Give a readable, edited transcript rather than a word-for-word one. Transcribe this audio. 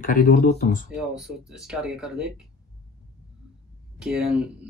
Koridorda o'tdimi sud? Yo'q, sud ichkariga kirdik. Keyin.